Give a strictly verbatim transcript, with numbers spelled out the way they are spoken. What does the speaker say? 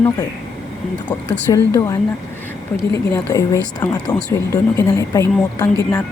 No, kay dako tag sweldo ana. Pero dili gyud nato i-waste ang atoang sweldo, no, kinahanglan ipahimutang gyud nato.